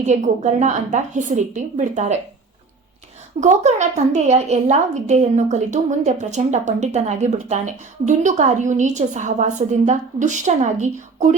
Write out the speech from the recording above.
ಗೋಕರ್ಣ ಅಂತ ಹೆಸರಿಟ್ಟು ಬಿಡ್ತಾರೆ. ಗೋಕರ್ಣ ತಂದೆಯ ಎಲ್ಲ ವಿದ್ಯೆಯನ್ನು ಕಲಿತು ಮುಂದೆ ಪ್ರಚಂಡ ಪಂಡಿತನಾಗಿ ಬಿಡ್ತಾನೆ. ದುಂದುಕಾರಿಯು ನೀಚ ಸಹವಾಸದಿಂದ ದುಷ್ಟನಾಗಿ.